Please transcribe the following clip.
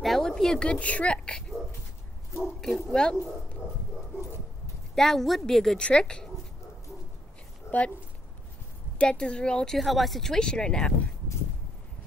That would be a good trick. Okay, well, that would be a good trick, but that doesn't really to help my situation right now.